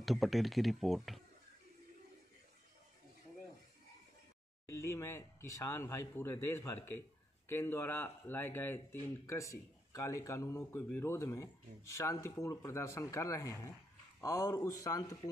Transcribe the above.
पटेल की रिपोर्ट। दिल्ली में किसान भाई पूरे देश भर के केंद्र द्वारा लाए गए 3 कृषि काले कानूनों के विरोध में शांतिपूर्ण प्रदर्शन कर रहे हैं और उस शांतिपूर्ण।